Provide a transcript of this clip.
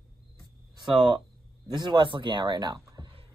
So this is what it's looking at right now.